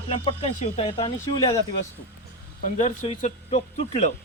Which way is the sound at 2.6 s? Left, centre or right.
Left.